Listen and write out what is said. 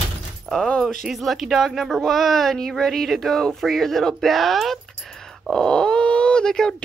Oh, she's lucky dog number one. You ready to go for your little bath? Oh, look how